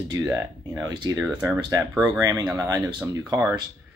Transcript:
To do that. You know, it's either the thermostat programming, and I know some new cars,